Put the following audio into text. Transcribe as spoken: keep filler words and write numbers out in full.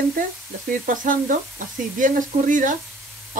Las voy a ir pasando así bien escurridas.